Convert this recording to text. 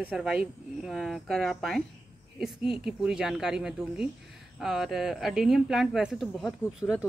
Survive करा पाएँ, इसकी की पूरी जानकारी मैं दूंगी। और एडेनियम प्लांट वैसे तो बहुत खूबसूरत।